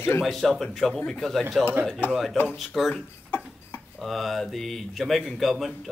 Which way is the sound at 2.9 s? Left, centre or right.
Left.